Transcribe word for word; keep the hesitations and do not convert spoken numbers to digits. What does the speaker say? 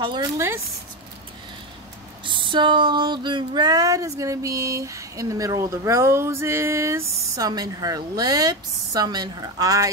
Color list. So the red is gonna be in the middle of the roses, some in her lips, some in her eyes.